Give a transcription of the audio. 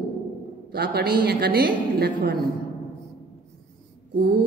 તો આપણે અહીંયા કને લખવાનું કુ.